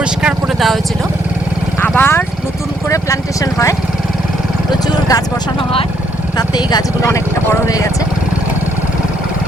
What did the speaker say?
পরিষ্কার করে দেওয়া হয়েছিল, আবার নতুন করে প্লান্টেশন হয়, প্রচুর গাছ বসানো হয়, তাতে এই গাছগুলো অনেকটা বড় হয়ে গেছে।